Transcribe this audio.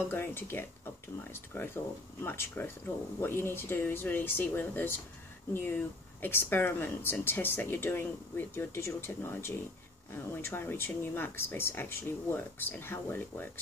Going to get optimized growth or much growth at all. What you need to do is really see whether those new experiments and tests that you're doing with your digital technology when trying to reach a new market space actually works and how well it works.